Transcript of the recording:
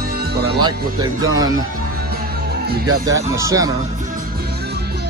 But I like what they've done. You've got that in the center.